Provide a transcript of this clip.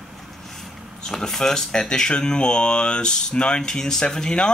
So the first edition was 1979.